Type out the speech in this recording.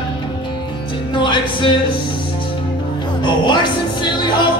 Did not exist. Oh, I sincerely hope.